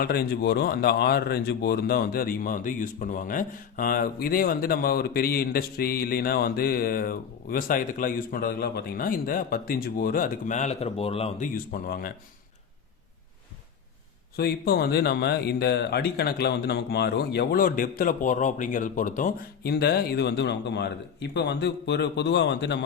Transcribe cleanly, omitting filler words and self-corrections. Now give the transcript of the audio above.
4.5 inch போரும் அந்த 6.5 inch போரும் தான் வந்து அதிகமாக வந்து யூஸ் பண்ணுவாங்க. இதே வந்து நம்ம ஒரு பெரிய இண்டஸ்ட்ரி இல்லைன்னா வந்து விவசாயத்துக்கெல்லாம் யூஸ் பண்ணுறதுக்கெல்லாம் பார்த்திங்கன்னா இந்த 10 இன்ச்சு போரு அதுக்கு மேலே இருக்கிற போர்லாம் வந்து யூஸ் பண்ணுவாங்க. ஸோ இப்போ வந்து நம்ம இந்த அடிக்கணக்கில் வந்து நமக்கு மாறும். எவ்வளோ டெப்த்தில் போடுறோம் அப்படிங்கிறத பொறுத்தும் இந்த இது வந்து நமக்கு மாறுது. இப்போ வந்து பொதுவாக வந்து நம்ம